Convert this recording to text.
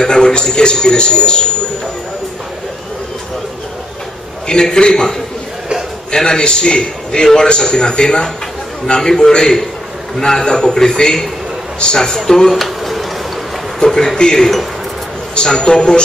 Ανταγωνιστικές υπηρεσίες. Είναι κρίμα ένα νησί 2 ώρες από την Αθήνα να μην μπορεί να ανταποκριθεί σε αυτό το κριτήριο, σαν τόπος.